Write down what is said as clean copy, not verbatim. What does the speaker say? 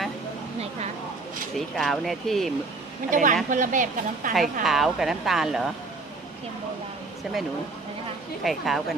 ไหนคะ สีขาวเนี่ยที่ มันจะหวานคนละแบบกับน้ำตาล ไข่ขาวกับน้ำตาลเหรอ เค็มโบราณ ใช่ไหมหนู นะคะ ไข่ขาวกับ